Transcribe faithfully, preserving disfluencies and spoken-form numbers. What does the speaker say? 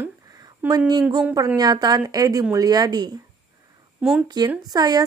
Menyinggung pernyataan Edi Mulyadi. Mungkin saya